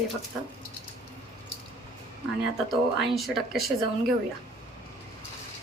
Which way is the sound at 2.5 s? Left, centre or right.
Centre.